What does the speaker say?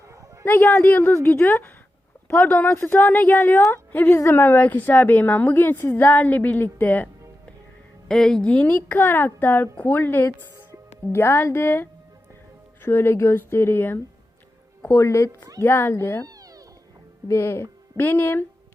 Ne geldi yıldız gücü? Pardon, aksesuar ne geliyor? Hepinize merhaba arkadaşlar, ben bugün sizlerle birlikte yeni karakter Colette geldi. Şöyle göstereyim. Colette geldi. Ve benim